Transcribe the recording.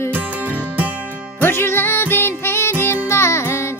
Put your loving hand in mine.